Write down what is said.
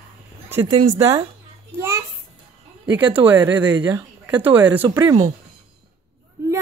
She thinks that? Yes. ¿Y qué tú eres de ella? ¿Qué tú eres? ¿Su primo? No.